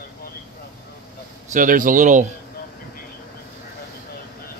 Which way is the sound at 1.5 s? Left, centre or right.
Right.